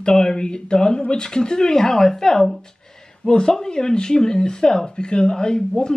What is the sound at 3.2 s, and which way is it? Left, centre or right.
Speech, left.